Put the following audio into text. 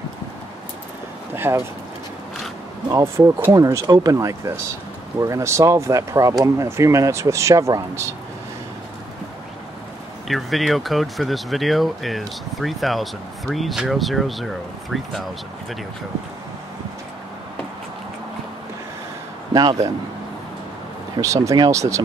To have all four corners open like this. We're going to solve that problem in a few minutes with chevrons. Your video code for this video is 3000 3000 3000 video code. Now then, here's something else that's